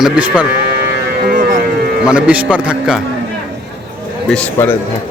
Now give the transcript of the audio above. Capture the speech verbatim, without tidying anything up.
মানে বিশ পার, মানে বিশ পার ধাক্কা, বিশ পারের ধাক্কা।